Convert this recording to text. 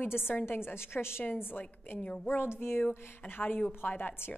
We discern things as Christians, like in your worldview, and how do you apply that to your